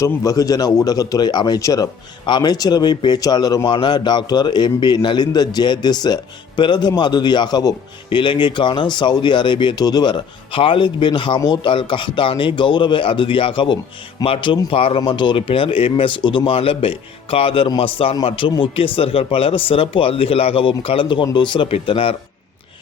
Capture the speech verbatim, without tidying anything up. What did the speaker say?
வெகுஜன ஊடகத்துறை அமைச்சரும் அமைச்சரவை பேச்சாளருமான doctor M B Nalinda Jayatissa பிரதம அதிதியாகவும், இலங்கைக்கான சவுதி அரேபிய தூதுவர் ஹாலித் பின் ஹமூத் அல் கஹ்தானி கௌரவ அதிதியாகவும் மற்றும் பாராளுமன்ற உறுப்பினர் எம் எஸ் உதுமாலெப்பை, காதர் மஸ்தான் மற்றும் முக்கியஸ்தர்கள் பலர் சிறப்பு அதிதிகளாகவும் கலந்து கொண்டு சிறப்பித்தனர்.